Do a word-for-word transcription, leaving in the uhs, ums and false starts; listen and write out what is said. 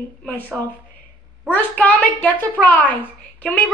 Myself. Worst comic gets a prize. Can we?